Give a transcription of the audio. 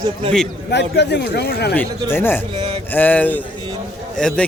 Bit bit, তাই না?